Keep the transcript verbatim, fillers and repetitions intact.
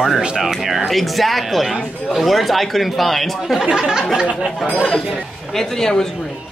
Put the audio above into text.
Cornerstone here. Exactly. The words I couldn't find. Anthony Edwards Green.